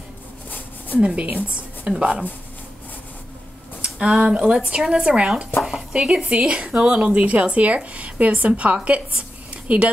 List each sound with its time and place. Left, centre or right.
0.9 s speech: right
4.0 s speech: centre